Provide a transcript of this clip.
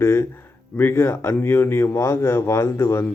மிக அந்யோன்யமாக வாழ்ந்து வந்த.